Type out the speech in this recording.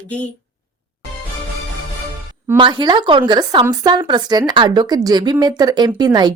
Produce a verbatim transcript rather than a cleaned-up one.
നൽകി. മഹിളാ കോൺഗ്രസ് സംസ്ഥാന president advocate JB Mather M P.